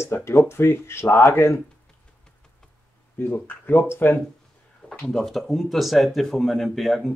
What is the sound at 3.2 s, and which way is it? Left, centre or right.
Speech, left.